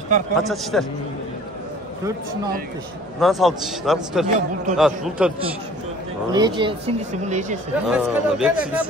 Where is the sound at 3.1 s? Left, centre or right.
Centre.